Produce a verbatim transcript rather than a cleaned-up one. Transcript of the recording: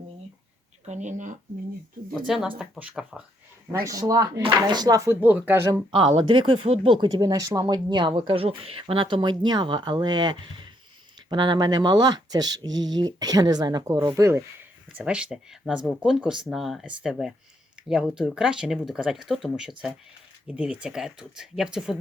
Мені. Тканина мені туди. Оце у нас так по шкафах. Найшла, знайшла футболку, каже, Алла, диви, яку футболку тобі знайшла модняву. Кажу, вона то моднява, але вона на мене мала, це ж її, я не знаю, на кого робили. Це, бачите, у нас був конкурс на С Т Б. Я готую краще, не буду казати, хто, тому що це. І дивіться, яка я тут. Я б цю футболку.